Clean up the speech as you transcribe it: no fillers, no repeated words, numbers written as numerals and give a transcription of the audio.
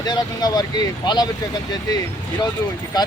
అదే రకంగా వారికి పాలాభిషేకం చేసి ఈరోజు ఈ